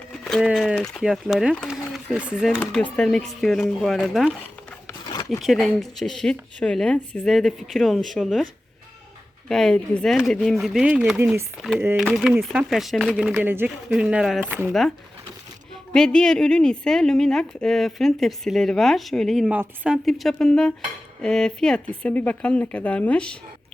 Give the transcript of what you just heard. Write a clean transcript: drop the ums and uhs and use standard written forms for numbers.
Fiyatları. Şöyle size göstermek istiyorum bu arada. İki renk çeşit. Şöyle sizlere de fikir olmuş olur. Gayet güzel. Dediğim gibi 7 Nisan Perşembe günü gelecek ürünler arasında. Ve diğer ürün ise Luminak fırın tepsileri var. Şöyle 26 santim çapında. Fiyat ise bir bakalım ne kadarmış.